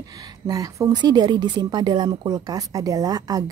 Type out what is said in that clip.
Nah, fungsi dari disimpan dalam kulkas adalah agar